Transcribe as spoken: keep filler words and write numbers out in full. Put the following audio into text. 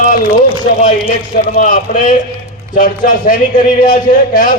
લોકસભા ઇલેક્શનમાં આપણે ચર્ચા શેની કરી રહ્યા છે? કયા?